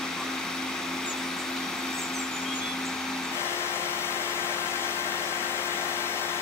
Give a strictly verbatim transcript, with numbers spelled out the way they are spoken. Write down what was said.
(no speech)